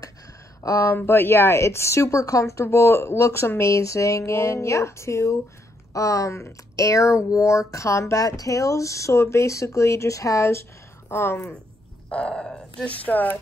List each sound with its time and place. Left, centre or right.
0.6 s speech: left
0.9 s speech: left
12.1 s grunt: centre
12.8 s a woman's voice: left